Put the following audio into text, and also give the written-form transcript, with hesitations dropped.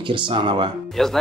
Кирсанова. Я знаю.